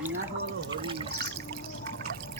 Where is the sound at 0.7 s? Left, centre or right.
Centre.